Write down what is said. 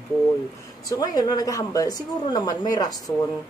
So ngayon, na naghahambal, siguro naman may rason.